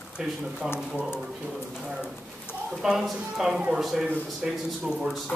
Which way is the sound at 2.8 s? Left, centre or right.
Centre.